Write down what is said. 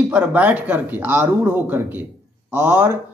पर बैठ करके, आरूढ़ होकर के और।